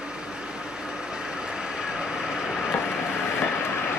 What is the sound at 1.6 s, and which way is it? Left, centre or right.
Vehicle, centre.